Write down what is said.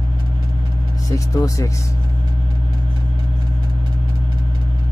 626.